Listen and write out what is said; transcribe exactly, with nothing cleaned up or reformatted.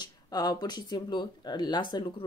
Uh, pur și simplu lasă lucrurile.